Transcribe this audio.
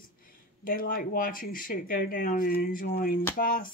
They like watching shit go down and enjoying the gossip.